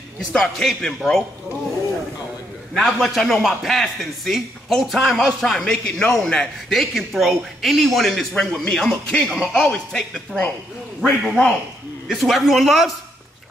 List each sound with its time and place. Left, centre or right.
0.3 s a man's voice: centre
2.7 s a man's voice: centre
11.0 s a man's voice: centre